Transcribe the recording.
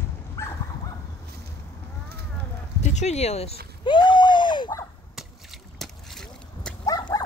Ты что делаешь?